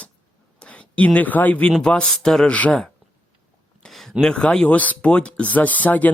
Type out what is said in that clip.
І нехай Він вас стереже. Нехай Господь засяє.